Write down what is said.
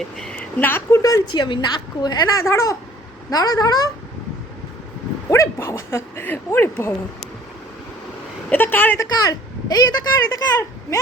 নাকু ডলছি আমি, নাকু। হ্যাঁ না, ধরো ধরো ধরো। ওরে বাবা, ওরে বাবা, এটা কার, এটা কার, এই এটা কার, এটা কার?